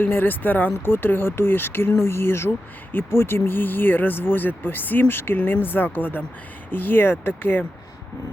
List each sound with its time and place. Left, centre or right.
0.0 s speech: left